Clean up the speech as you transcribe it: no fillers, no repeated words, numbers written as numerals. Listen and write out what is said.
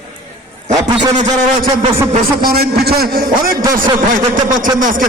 পিছনে যারা রয়েছেন বসে বসে পড়েন। পিছনে অনেক দর্শক ভাই দেখতে পাচ্ছেন না আজকে।